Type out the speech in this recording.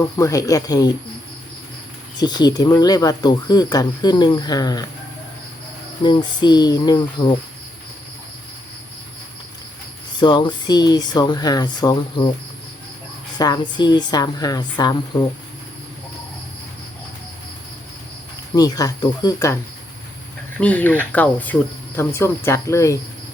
เมื่อให้แอดให้ สิขีดให้มึงเลยว่าตัวคือกันคือ15 14 16 24 25 26 34 35 36นี่ค่ะตัวคือกัน มีอยู่เก้าชุดท่านผู้ชมจัดเลย